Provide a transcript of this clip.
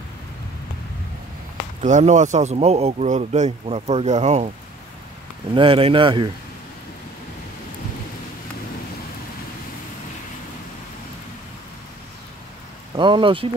Cause I know I saw some more okra the other day when I first got home. And now it ain't out here. I don't know, she been